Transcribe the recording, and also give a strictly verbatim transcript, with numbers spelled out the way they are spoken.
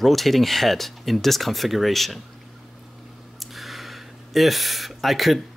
Rotating head in this configuration. If I could